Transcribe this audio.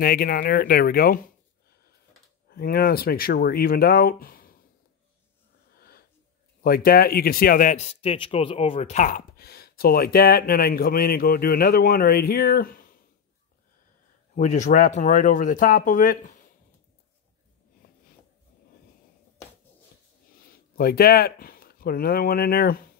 Snagging on there. There we go. Hang on, let's make sure we're evened out. Like that. You can see how that stitch goes over top. So like that, and then I can come in and go do another one right here. We just wrap them right over the top of it. Like that. Put another one in there.